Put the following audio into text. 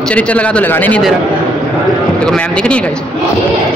Picture विक्चर लगा तो लगाने नहीं दे रहा। देखो मैम दिख रही है गाइस।